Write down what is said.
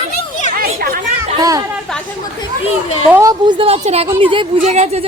হ্যাঁ, ও বুঝতে পারছে না, এখন নিজেই বুঝে গেছে যে।